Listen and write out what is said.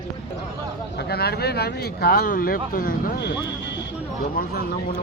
అక్కడ నడిపి నడిపి కాలు లేపుతుంది. మనసు.